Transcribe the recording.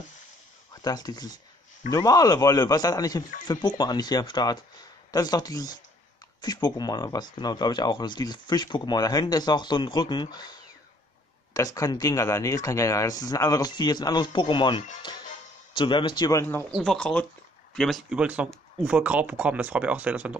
Ach, da ist dieses normale Wolle. Was ist das eigentlich für Pokémon eigentlich hier am Start? Das ist doch dieses Fisch-Pokémon oder was? Genau, glaube ich auch. Das ist dieses Fisch-Pokémon. Da hinten ist auch so ein Rücken. Das kann Gengar sein. Nee, ist kein Gengar. Das ist ein anderes Vieh, das ist ein anderes Pokémon. So, wir haben jetzt hier übrigens noch Uferkraut. Wir haben jetzt übrigens noch Uferkraut bekommen. Das freut mich auch sehr, dass wir noch